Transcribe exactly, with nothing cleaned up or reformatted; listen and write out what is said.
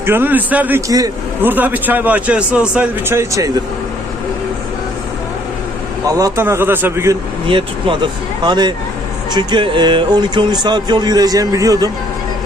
Gönül isterdi ki burada bir çay bahçesi olsaydı, bir çay içeydim. Allah'tan arkadaşlar bugün niye tutmadık? Hani çünkü e, on iki on üç saat yol yürüyeceğimi biliyordum.